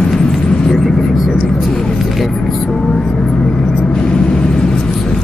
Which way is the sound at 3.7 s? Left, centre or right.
Left.